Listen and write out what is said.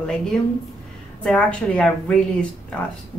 Legumes. They actually are really